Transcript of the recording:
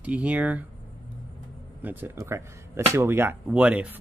Here. That's it. Okay. Let's see what we got. What if?